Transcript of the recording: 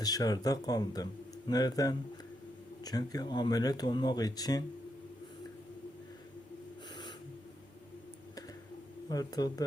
Dışarıda kaldım. Neden? Çünkü ameliyat olmak için artık.